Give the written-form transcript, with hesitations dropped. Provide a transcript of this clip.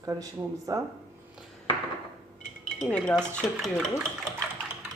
Karışımımıza. Yine biraz çırpıyoruz.